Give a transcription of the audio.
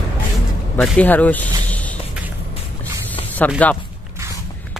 Berarti harus sergap.